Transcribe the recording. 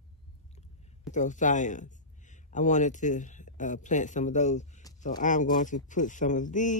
Anthocyanins. I wanted to plant some of those, so I'm going to put some of these.